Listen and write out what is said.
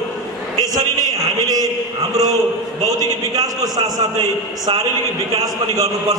यसरी नै हामीले हाम्रो बौद्धिक विकासको साथसाथै शारीरिक विकास पनि गर्नुपर्छ।